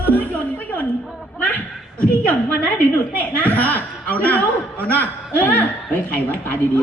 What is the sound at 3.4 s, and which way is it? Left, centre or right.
A man's voice, left.